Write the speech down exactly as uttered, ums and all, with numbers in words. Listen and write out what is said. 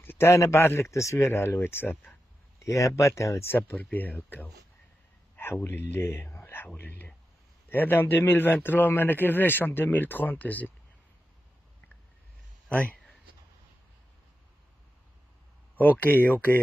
تا أنا بعث لك تصوير على الواتساب، يا هبطها وتسبر بها هكا. حول الله، حول الله. هذا ألفين وثلاثة وعشرين، ما أنا كيفاش ألفين وثلاثين؟ هاي OK OK.